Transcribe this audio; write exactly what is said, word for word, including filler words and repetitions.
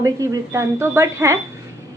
কি বৃত্তান্ত, বাট হ্যাঁ।